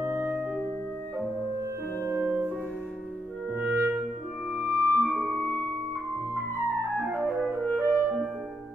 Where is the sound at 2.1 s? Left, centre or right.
Right.